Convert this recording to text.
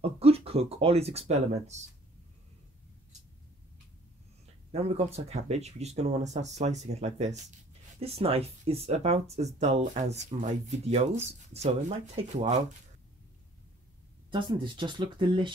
A good cook always experiments. Now we've got our cabbage, we're just going to want to start slicing it like this. This knife is about as dull as my videos, so it might take a while. Doesn't this just look delicious?